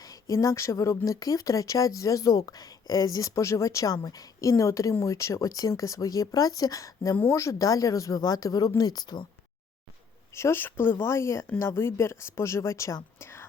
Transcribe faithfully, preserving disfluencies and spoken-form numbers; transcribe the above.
Інакше виробники втрачають зв'язок зі споживачами і, не отримуючи оцінки своєї праці, не можуть далі розвивати виробництво. Що ж впливає на вибір споживача?